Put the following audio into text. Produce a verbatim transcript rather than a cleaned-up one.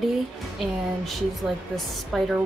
And she's like this spider.